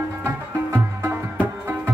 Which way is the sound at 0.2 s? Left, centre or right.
Right.